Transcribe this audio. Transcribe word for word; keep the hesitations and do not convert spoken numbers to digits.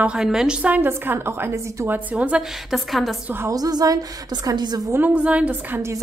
Auch ein Mensch sein, das kann auch eine Situation sein, das kann das Zuhause sein, das kann diese Wohnung sein, das kann diese